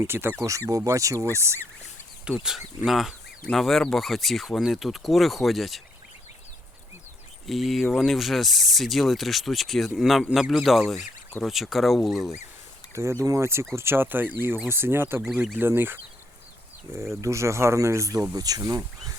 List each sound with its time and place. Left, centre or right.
0.1 s speech: right
0.9 s speech: right
2.4 s speech: centre
7.4 s speech: centre
12.9 s speech: right
17.0 s speech: right
18.3 s speech: right